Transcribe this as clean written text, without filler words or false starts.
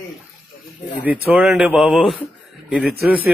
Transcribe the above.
ఇది చూడండి బాబు, ఇది చూసి.